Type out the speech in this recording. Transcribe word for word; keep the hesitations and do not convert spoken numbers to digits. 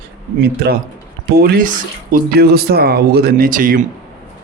Mitra police ഉദ്യോഗസ്ഥ ആവുക തന്നെ ചെയ്യും.